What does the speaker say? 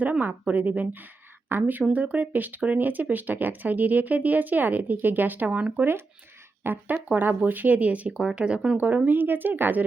মাপ করে দেবেন। আমি সুন্দর করে পেস্ট করে নিয়েছি, পেস্টটাকে এক সাইডে রেখে দিয়েছি। আর এদিকে গ্যাসটা অন করে একটা কড়া বসিয়ে দিয়েছি। কড়াটা যখন গরম হয়ে গেছে, গাজরের।